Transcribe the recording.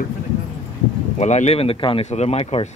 Well, I live in the county, so they're my cars.